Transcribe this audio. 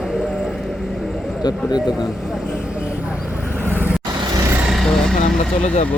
চটপটির দোকান। তো এখন আমরা চলে যাব।